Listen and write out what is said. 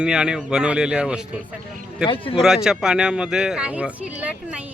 आणि बनवलेल्या वस्तू ते पुराच्या पाण्यामध्ये काही शिल्लक नाही.